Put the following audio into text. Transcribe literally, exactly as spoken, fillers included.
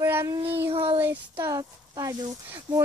Prvního listopadu. Můj.